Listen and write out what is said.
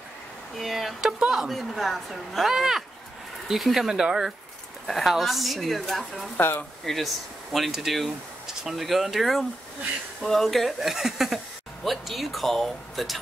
Yeah. The bum. Probably in the bathroom. Ah! You can come into our house. I don't need to go to the bathroom. Oh, you're just wanting to go into your room? Well, okay. What do you call the